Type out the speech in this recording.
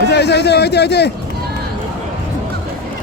이제, 화이팅, 화이팅!